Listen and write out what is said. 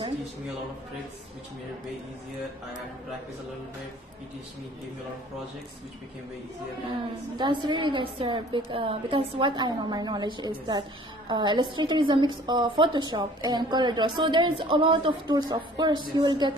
Teach me a lot of tricks which made it way easier. I had to practice a little bit. He teach me, gave me a lot of projects which became way easier. That's really good, sir, because what I know, my knowledge is that Illustrator is a mix of Photoshop and CorelDRAW. So there is a lot of tools. Of course, you will get.